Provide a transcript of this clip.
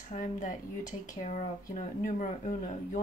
Time that you take care of, numero uno, your